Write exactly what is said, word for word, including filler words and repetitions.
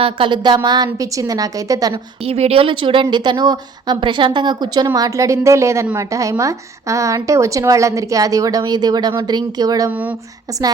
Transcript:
కలుద్దామా అనిపించింది నాకైతే. తను ఈ వీడియోలో చూడండి, తను ప్రశాంతంగా కూర్చొని మాట్లాడిందే లేదనమాట హైమ. అంటే వచ్చిన వాళ్ళందరికీ అది ఇవ్వడం, ఇది ఇవ్వడము, డ్రింక్ ఇవ్వడము, స్నాక్స్.